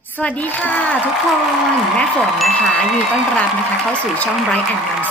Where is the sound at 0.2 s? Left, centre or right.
Left.